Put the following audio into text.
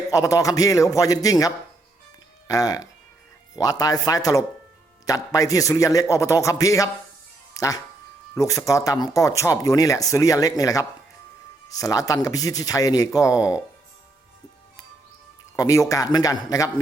อบตคำพีหรือว่าพอเย็นยิ่งครับ ขวาตายซ้ายถลบจัดไปที่สุริยันเล็กอบตคำพีครับ นะ ลูกสกอร์ต่ำก็ชอบอยู่นี่แหละสุริยันเล็กนี่แหละครับ สลาตันกับพิชิตชัยนี่ก็ มีโอกาสเหมือนกันนะครับ